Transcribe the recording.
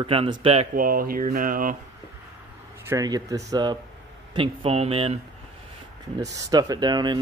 Working on this back wall here now. Just trying to get this pink foam in. Trying to stuff it down in.